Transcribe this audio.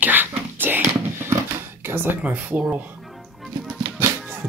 God dang. You guys like my floral?